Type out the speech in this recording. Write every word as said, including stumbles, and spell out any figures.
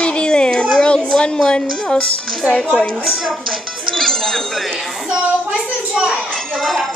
three D Land, World one one, all star coins. So this is what?